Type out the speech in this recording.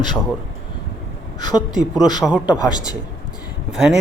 শহর। সত্যি পুরো শহরটা ভাসছে।